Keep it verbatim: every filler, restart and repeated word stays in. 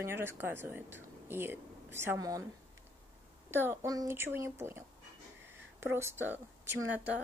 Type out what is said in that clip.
Не рассказывает. И сам он. Да, он ничего не понял. Просто темнота.